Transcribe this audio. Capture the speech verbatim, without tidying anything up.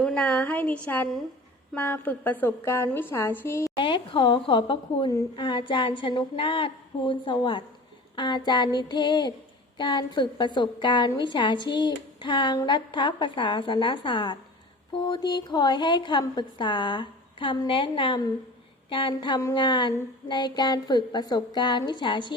รุณาให้ดิฉันมาฝึกประสบการณ์วิชาชีพ และขอขอบพระคุณอาจารย์ชนกนาฏ ภูลสวัสดิ์ อาจารย์นิเทศ การฝึกประสบการณ์วิชาชีพทางรัฐประศาสนศาสตร์ ผู้ที่คอยให้คำปรึกษา คำแนะนำ การทำงานในการฝึกประสบการณ์วิชาชีพ